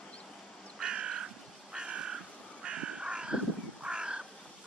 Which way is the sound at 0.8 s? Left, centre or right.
Centre.